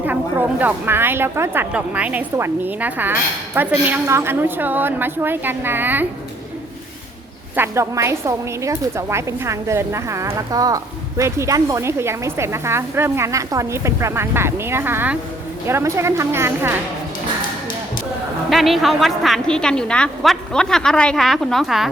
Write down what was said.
ทำโครงดอกไม้แล้วก็จัดดอกไม้ในส่วนนี้นะคะ ก็จะมีน้องๆอนุชนมาช่วยกันนะ จัดดอกไม้ทรงนี้นี่ก็คือจะไว้เป็นทางเดินนะคะ แล้วก็เวทีด้านบนนี่คือยังไม่เสร็จนะคะ เริ่มงานณตอนนี้เป็นประมาณแบบนี้นะคะ เดี๋ยวเรามาช่วยกันทำงานค่ะ ด้านนี้เขาวัดสถานที่กันอยู่นะ วัดทำอะไรคะคุณน้องคะ